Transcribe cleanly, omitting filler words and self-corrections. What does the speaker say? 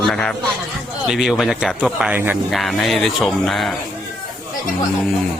นะครับ รีวิวบรรยากาศทั่วไปงานให้ได้ชมนะ